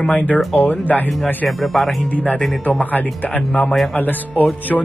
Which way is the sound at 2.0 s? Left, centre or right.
Left.